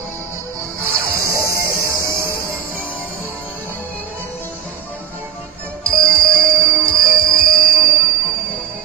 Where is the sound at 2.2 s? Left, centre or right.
Right.